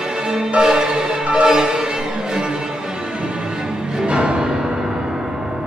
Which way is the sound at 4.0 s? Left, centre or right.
Right.